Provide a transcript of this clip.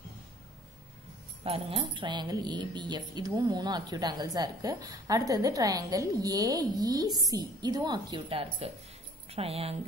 பாருங்க, triangle ABF இதுவும் மூணு அக்யூட் ஆங்கிள்ஸாக இருக்கு. அடுத்தது ட்ரையாங்கிள் AEC இதுவும் அக்யூட்டாக இருக்கு. ட்ரையாங்கிள்.